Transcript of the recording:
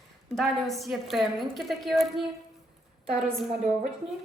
Далі ось є темненькі такі одні та розмальовочні.